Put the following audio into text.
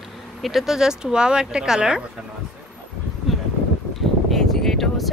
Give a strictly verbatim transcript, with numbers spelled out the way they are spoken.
এটা তো just wow একটা কালার। এই যে এটা হচ্ছে।